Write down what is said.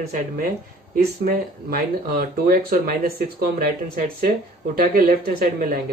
Side में, इसमें 2x और -6 को हम right hand side से उठा के left hand side में लाएंगे।